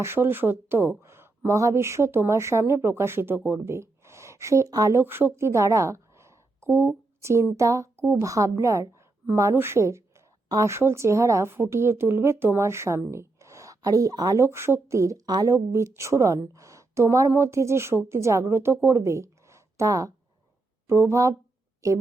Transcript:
আসল সত্য মহাবিশ্ব তোমার সামনে প্রকাশিত করবে। সেই আলোক শক্তি দ্বারা কুচিন্তা, কুভাবনার মানুষের আসল চেহারা ফুটিয়ে তুলবে তোমার সামনে। আর এই আলোক শক্তির আলোক বিচ্ছুরণ তোমার মধ্যে যে শক্তি জাগ্রত করবে তা প্রভাব।